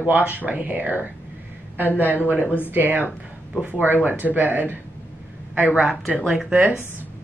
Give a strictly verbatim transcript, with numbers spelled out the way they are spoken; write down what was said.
Wash my hair, and then when it was damp before I went to bed, I wrapped it like this.